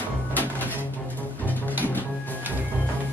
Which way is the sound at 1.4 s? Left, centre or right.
Left.